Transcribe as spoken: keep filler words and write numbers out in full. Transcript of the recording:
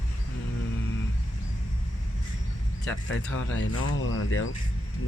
อืม จัดไปเท่าไหร่เนาะเดี๋ยว